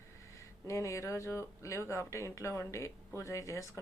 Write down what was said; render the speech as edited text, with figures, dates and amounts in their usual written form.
నేను ఈరోజు లీవ్ కాబట్టి ఇంట్లో ఉండి పూజ చేసుకున్నాను.